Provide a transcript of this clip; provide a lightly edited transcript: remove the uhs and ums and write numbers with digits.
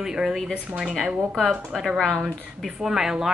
Really early this morning. I woke up at around before my alarm.